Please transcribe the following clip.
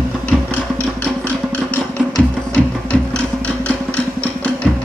(no speech)